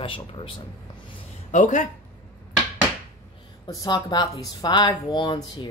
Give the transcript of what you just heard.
Special person. Okay. Let's talk about these five wands here.